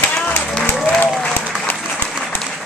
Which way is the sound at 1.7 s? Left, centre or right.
Left.